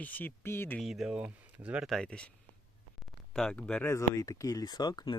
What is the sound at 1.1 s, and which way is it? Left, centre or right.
Speech, right.